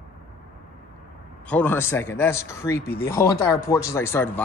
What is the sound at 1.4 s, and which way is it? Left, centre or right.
Speech, centre.